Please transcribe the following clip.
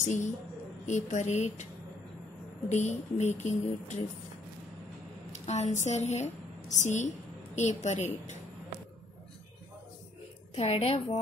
C, a parade, D, making a trip. Answer है सी, ए parade. Third है,